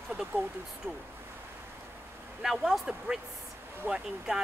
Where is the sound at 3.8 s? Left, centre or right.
Right.